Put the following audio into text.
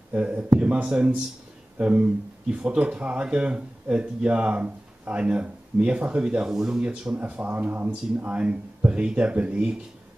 Pirmasens. Die Fototage, die ja eine mehrfache Wiederholung jetzt schon erfahren haben, sind ein beredter Beleg.